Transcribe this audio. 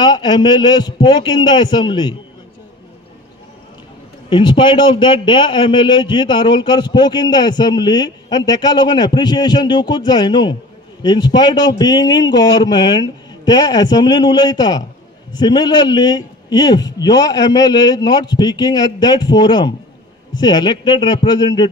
MLA spoke in the assembly. In spite of that, their MLA Jeet Arolkar spoke in the assembly आनी तेका लागून appreciation दिवकूच जाय न्हू. In spite of being in government, ते असेंब्लीन उलयता. Similarly, if your MLA is not speaking at that forum, see, elected representative.